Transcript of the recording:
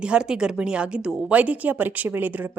ವಿದ್ಯಾರ್ಥಿ ಗರ್ಭಿಣಿಯಾಗಿದ್ದು ವೈದ್ಯಕೀಯ ಪರೀಕ್ಷೆ ವೇಳೆ ದೃಢಪಟ್ಟಿದೆ.